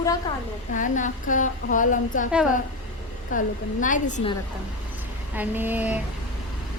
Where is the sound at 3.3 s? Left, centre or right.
Left.